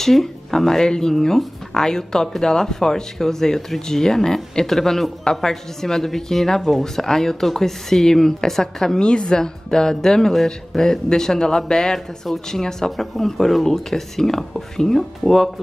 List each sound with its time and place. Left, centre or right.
0.0 s a man's voice: centre
10.3 s speech: centre
10.8 s a man's voice: left
12.9 s speech: centre